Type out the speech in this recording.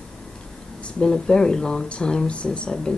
It's been a very long time since I've been